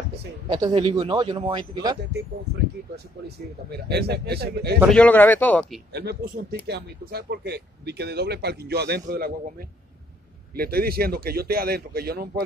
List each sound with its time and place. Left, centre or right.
0.5 s speech: centre
3.3 s speech: right
4.7 s speech: centre
6.7 s speech: right
10.5 s a man's voice: right